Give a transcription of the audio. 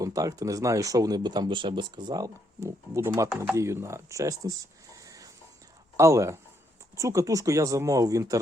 Контакти. Не знаю, що вони би там би ще би сказали. Ну, буду мати надію на чесність. Але цю катушку я замовив в інтернеті.